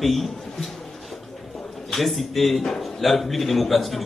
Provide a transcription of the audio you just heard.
Pays. J'ai cité la République démocratique du